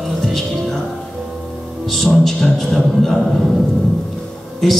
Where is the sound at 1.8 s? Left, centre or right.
Centre.